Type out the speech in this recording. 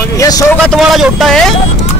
ये शौकत वाला झोटा है।